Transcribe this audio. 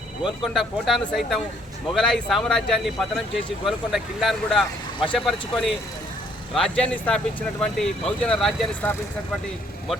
గోల్కొండ కోటాను సైతం మొఘలాయి సామ్రాజ్యాన్ని పతనం చేసి గోల్కొండ కిల్లాను కూడా వశపరుచుకొని రాజ్యాన్ని స్థాపించినటువంటి, బహుజన రాజ్యాన్ని స్థాపించినటువంటి.